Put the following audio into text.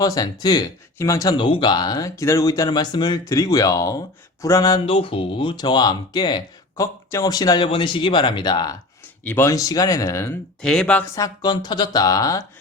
100% 희망찬 노후가 기다리고 있다는 말씀을 드리고요. 불안한 노후 저와 함께 걱정 없이 날려보내시기 바랍니다. 이번 시간에는 대박 사건 터졌다.